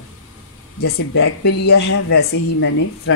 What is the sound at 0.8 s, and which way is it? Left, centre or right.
A man's voice, left.